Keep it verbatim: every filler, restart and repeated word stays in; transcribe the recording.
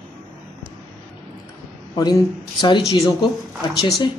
और इन सारी चीज़ों को अच्छे से।